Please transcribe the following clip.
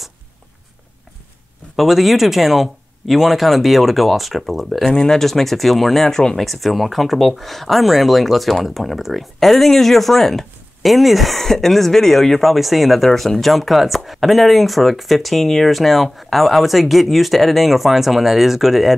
But with a YouTube channel, you want to kind of be able to go off script a little bit. I mean, that just makes it feel more natural, makes it feel more comfortable. I'm rambling. Let's go on to point number 3. Editing is your friend. In this video, you're probably seeing that there are some jump cuts. I've been editing for like 15 years now. I would say get used to editing or find someone that is good at